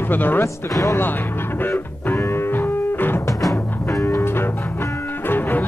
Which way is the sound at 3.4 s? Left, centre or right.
Centre.